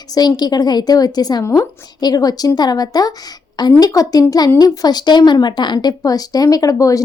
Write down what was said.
So ఇంక ఇక్కడికి అయితే వచ్చేసాము. ఇక్కడికి వచ్చిన తర్వాత అన్ని కొత్త ఇంట్లో అన్నీ ఫస్ట్ టైం అనమాట. అంటే ఫస్ట్ టైం ఇక్కడ భోజనం.